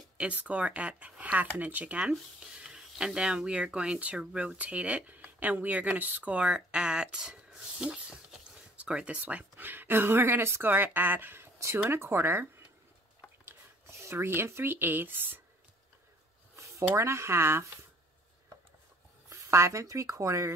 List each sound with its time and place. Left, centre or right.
0.2 s speech: centre
2.6 s speech: centre; by 15.4 s right
16.9 s speech: right
19.2 s speech: right